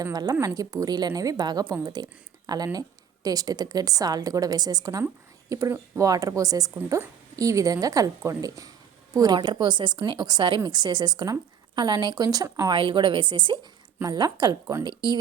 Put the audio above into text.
వల్ల మనకి పూరీలు అనేవి బాగా పొంగుతాయి. అలానే టేస్ట్ తగ్గట్టు సాల్ట్ కూడా వేసేసుకున్నాము. ఇప్పుడు వాటర్ పోసేసుకుంటూ ఈ విధంగా కలుపుకోండి. పూరి వాటర్ పోసేసుకుని ఒకసారి మిక్స్ చేసేసుకున్నాం. అలానే కొంచెం ఆయిల్ కూడా వేసేసి మళ్ళీ కలుపుకోండి. ఈ